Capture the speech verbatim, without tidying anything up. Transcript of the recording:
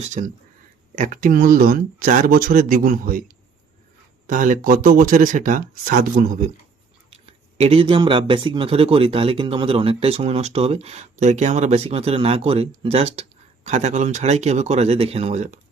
Question, একটি মূলধন চার বছরে দ্বিগুণ হয়, তাহলে কত বছরে সেটা সাত গুণ হবে? এটি যদি আমরা বেসিক মেথডে করি, তাহলে কিন্তু আমাদের অনেকটাই সময় নষ্ট হবে। তো একে আমরা বেসিক মেথডে না করে জাস্ট খাতা কলম ছাড়াই কীভাবে করা যায় দেখে নেওয়া যাক।